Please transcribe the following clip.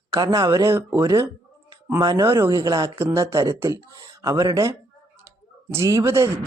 കാരണം അവരെ ഒരു മനോരോഗികളാക്കുന്ന തരത്തിൽ അവരുടെ ജീവിത.